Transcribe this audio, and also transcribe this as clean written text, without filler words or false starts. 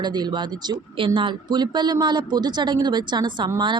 കോടതിയിൽ വാദിച്ചു. എന്നാൽ പുലിപ്പല്ലുമാല പൊതുചടങ്ങിൽ വെച്ചാണ് സമ്മാന.